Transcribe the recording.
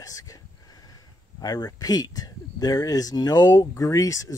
I repeat, there is no grease